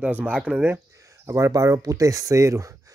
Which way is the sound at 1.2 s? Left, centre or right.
Right.